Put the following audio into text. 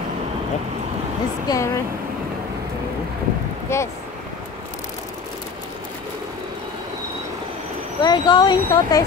It's scary. Yes. We're going to